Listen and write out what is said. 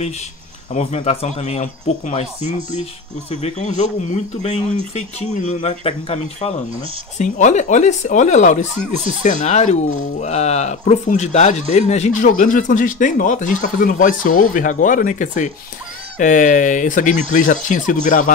A movimentação também é um pouco mais simples. Você vê que é um jogo muito bem feitinho, né, tecnicamente falando, né? Sim, olha, Laura, esse cenário, a profundidade dele, né? A gente jogando, de vez em quando a gente nem nota. A gente tá fazendo voice over agora, né? Que essa gameplay já tinha sido gravada.